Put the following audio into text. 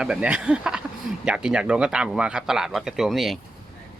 แบบเนี้ย อยากกินอยากโดนก็ตามผมมาครับ ตลาดวัดกระโจมนี่เอง